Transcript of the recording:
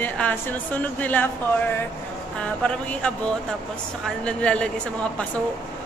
Sinusunog nila para maging abo, tapos saka nila nilalagay sa mga paso.